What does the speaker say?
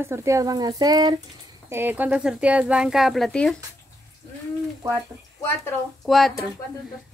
¿Cuántas tortillas van a hacer? ¿Cuántas tortillas van en cada platillo? Cuatro. Cuatro. Cuatro. Cuatro.